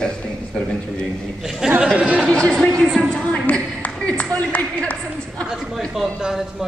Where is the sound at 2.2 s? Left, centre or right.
Centre.